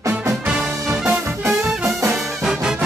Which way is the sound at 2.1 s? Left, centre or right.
Centre.